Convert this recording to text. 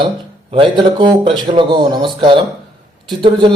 రైతులకు ప్రేక్షకులకు నమస్కారం. చిత్తూరు జిల్లా.